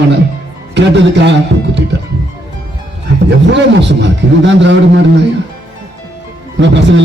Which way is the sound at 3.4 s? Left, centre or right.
Right.